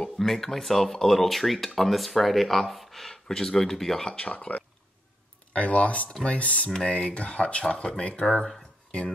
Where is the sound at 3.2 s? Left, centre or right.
Centre.